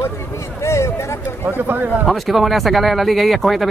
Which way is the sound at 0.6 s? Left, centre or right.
Left.